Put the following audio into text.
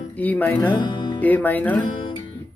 E minor, A minor.